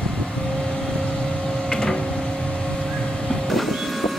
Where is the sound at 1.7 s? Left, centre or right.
Left.